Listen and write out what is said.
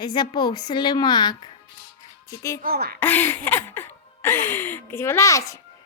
Заповз слимак. Чи ти? Каже, вилазь.